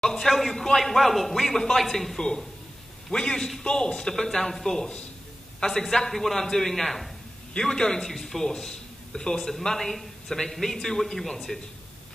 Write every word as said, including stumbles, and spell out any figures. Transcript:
I'll tell you quite well what we were fighting for. We used force to put down force. That's exactly what I'm doing now. You were going to use force, the force of money, to make me do what you wanted.